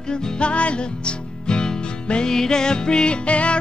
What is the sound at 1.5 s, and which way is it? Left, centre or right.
Music, left.